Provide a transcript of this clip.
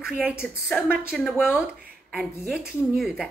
Created so much in the world, and yet he knew that